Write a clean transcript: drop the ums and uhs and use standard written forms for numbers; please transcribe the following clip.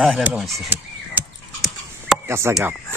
এরকম হয়েছে কাঁচা গাব।